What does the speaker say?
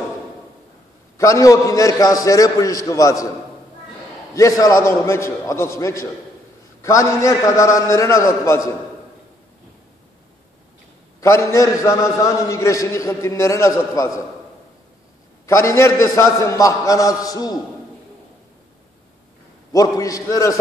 Քանի հոգիներ քանսերէ բժշկուած են։ Ես ալ ատոր մէջը, ատոնց մէջը։ Քանիներ դատարաններէն ազատուած են։ Քանիներ զանազան immigration-ի խնդիրներէն ազատուած են։ Քանիներ տեսած են մահկանացու, որ բժիշկները։